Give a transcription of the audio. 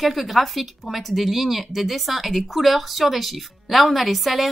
Quelques graphiques pour mettre des lignes, des dessins et des couleurs sur des chiffres. Là, on a les salaires.